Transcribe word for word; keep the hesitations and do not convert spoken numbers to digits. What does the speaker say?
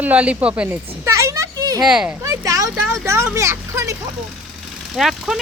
Lollipop এনেছি। তাই নাকি? হ্যাঁ। কই দাও দাও দাও, আমি এক্ষুনি খাবো। এক্ষুনি।